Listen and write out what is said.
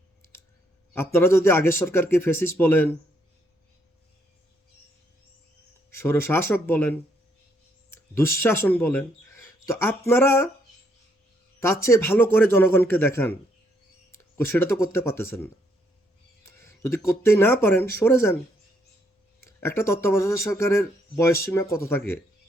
আপনারা যদি আগের সরকারকে ফ্যাসিস্ট বলেন, স্বৈরশাসক বলেন, দুঃশাসন বলেন, তো আপনারা তার চেয়ে ভালো করে জনগণকে দেখান। সেটা তো করতে পারতেছেন না। যদি করতেই না পারেন, সরে যান। একটা তত্ত্বাবধায়ক সরকারের বয়সসীমা কত থাকে?